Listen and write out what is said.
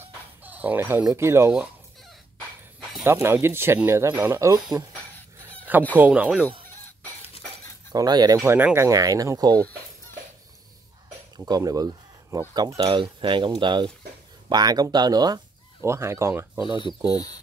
Con này hơn nửa kilo á. Tốp nào dính sình nè, tốp nào nó ướt nữa. Không khô nổi luôn. Con đó giờ đem phơi nắng cả ngày nó không khô. Con côm này bự, một cống tơ, hai cống tơ, ba cống tơ nữa. Ủa hai con à, con đó chuột côm.